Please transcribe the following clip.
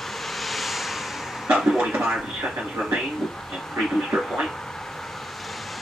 About 45 seconds remain in pre-booster flight.